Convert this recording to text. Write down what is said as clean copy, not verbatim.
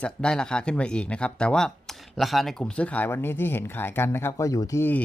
จะได้ราคาขึ้นไปอีกนะครับ แต่ว่าราคาในกลุ่มซื้อขายวันนี้ที่เห็นขายกันนะครับ ก็อยู่ที่